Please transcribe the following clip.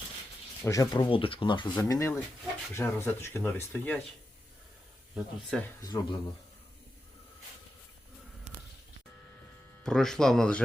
Вже проводочку нашу замінили, вже розеточки нові стоять. Вже тут все зроблено. Пройшла у нас вже.